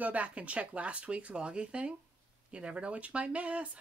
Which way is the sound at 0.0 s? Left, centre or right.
Right.